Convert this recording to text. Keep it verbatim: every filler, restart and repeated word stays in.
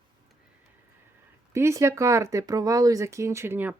Після карти провалу і закінчення.